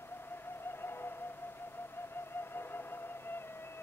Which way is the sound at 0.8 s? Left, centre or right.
Left.